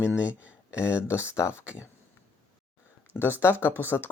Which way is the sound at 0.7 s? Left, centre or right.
Left.